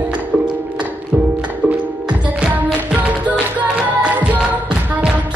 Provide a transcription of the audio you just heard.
Ya estamos con tu caballo.